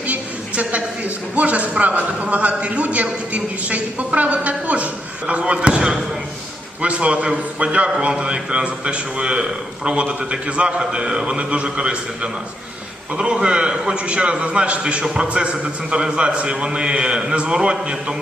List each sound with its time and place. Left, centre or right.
0.1 s a woman's voice: right
5.7 s speech: centre
6.8 s a man's voice: right